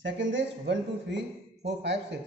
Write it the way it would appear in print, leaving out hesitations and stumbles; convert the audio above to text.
Second is 1 2 3 4 5 6.